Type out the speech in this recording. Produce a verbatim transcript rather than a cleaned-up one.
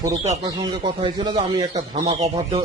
শুরুতে আপনার সঙ্গে কথা হয়েছিল যে আমি একটা ধামাক অফার।